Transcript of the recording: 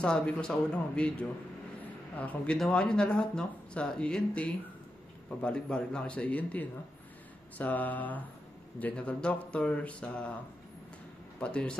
Sabi ko sa unang video, kung ginawa nyo na lahat, no, sa ENT, pabalik-balik lang sa ENT, no, sa general doctor, sa pati.